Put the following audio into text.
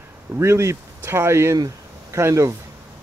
Really tie in kind of.